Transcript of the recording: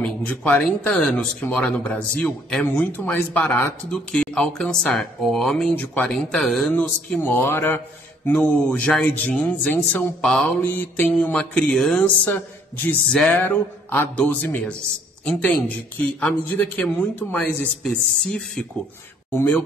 De 40 anos que mora no Brasil é muito mais barato do que alcançar o homem de 40 anos que mora no Jardins, em São Paulo, e tem uma criança de 0 a 12 meses. Entende que à medida que é muito mais específico o meu